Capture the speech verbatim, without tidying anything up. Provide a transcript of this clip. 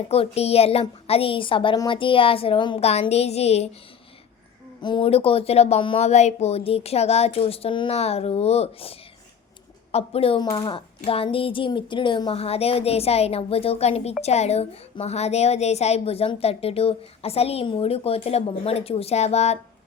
TLM. అది సబర్మతి ఆశ్రమం. గాంధీజీ మూడు కోతుల బొమ్మ వైపు దీక్షగా చూస్తున్నారు. అప్పుడు మహా గాంధీజీ మిత్రుడు మహాదేవ్ దేశాయ్ నవ్వుతూ కనిపించాడు. మహాదేవ్ దేశాయ్ భుజం తట్టుతూ, అసలు ఈ మూడు కోతుల బొమ్మను చూసావా?